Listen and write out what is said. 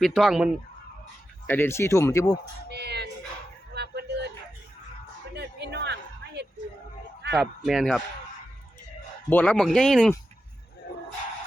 ปิดทองมันไอเดือน4 ทุ่มที่ผู้ แม่นว่าเพิ่นเอิ้นพี่น้องมาเฮ็ดบุญ ครับแม่นครับ โบสถ์หลังบักใหญ่หนึ่ง